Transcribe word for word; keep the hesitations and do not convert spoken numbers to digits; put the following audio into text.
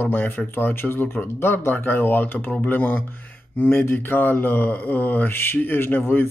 Mai efectua acest lucru. Dar dacă ai o altă problemă medicală uh, și ești nevoit.